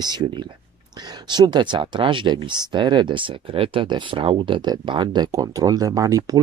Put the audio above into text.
Sunteți atrași de mistere, de secrete, de fraudă, de bani, de control, de manipulare.